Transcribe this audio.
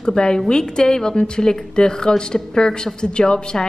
Bij Weekday, wat natuurlijk de grootste perks of the job zijn.